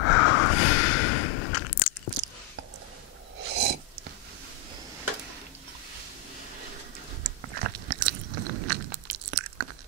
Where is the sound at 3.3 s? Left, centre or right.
Right.